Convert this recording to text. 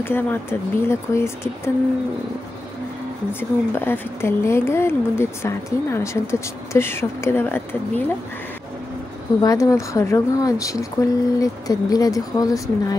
كده مع التتبيله كويس جدا. ونسيبهم بقى في التلاجة لمدة ساعتين علشان تشرب كده بقى التتبيله. وبعد ما نخرجها هنشيل كل التتبيله دي خالص من عليها.